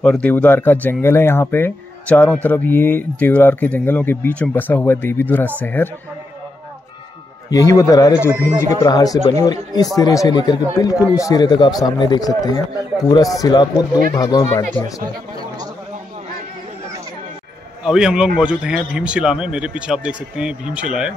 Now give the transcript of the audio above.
और देवदार का जंगल है यहाँ पे, चारों तरफ ये देवदार के जंगलों के बीच में बसा हुआ है देवीधुरा शहर। यही वो दरार है जो भीम जी के प्रहार से बनी, और इस सिरे से लेकर के बिल्कुल उस सिरे तक आप सामने देख सकते हैं, पूरा शिला को दो भागों में बांट दिया इसने। अभी हम लोग मौजूद हैं भीमशिला में। मेरे पीछे आप देख सकते हैं भीमशिला है।